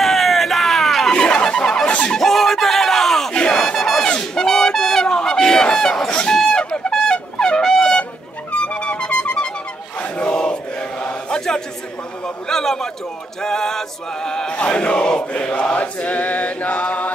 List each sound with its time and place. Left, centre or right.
0.0 s a sound: centre
1.1 s music: centre
2.0 s a sound: centre
3.3 s crowd: centre
4.2 s a sound: centre
6.0 s fowl: left
6.7 s trumpet: centre
8.0 s music: left
9.9 s fowl: left
10.3 s chant: left
12.4 s a sound: centre
14.7 s chant: left